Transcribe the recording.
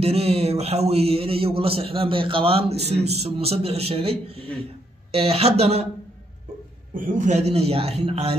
Waxaa weeye inay iyagu la seexdaan bay qabaan, siduu Muuse Biixi sheegay. Haddana wuxuu u raadinayaa arrin.